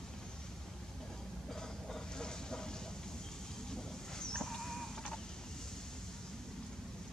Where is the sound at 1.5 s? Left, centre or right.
Centre.